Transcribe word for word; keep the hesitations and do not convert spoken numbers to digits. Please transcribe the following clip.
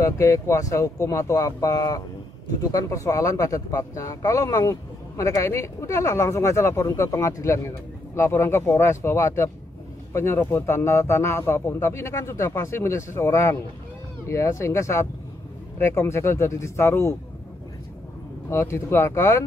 Sebagai kuasa hukum atau apa, dudukan persoalan pada tempatnya. Kalau memang mereka ini udahlah langsung aja laporan ke pengadilan gitu, laporan ke Polres bahwa ada penyerobotan tanah atau apapun. Tapi ini kan sudah pasti milik seseorang, ya, sehingga saat rekom segel dari Distaru eh, dikeluarkan.